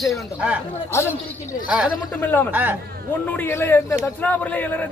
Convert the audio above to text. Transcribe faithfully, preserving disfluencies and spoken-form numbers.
செய்ய வேண்டும். அது அது மட்டும் இல்லாமல் உன்னுடைய இளைய இந்த தட்சிணாபுரியில இளைய.